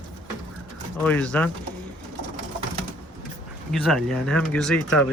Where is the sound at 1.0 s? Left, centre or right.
Centre.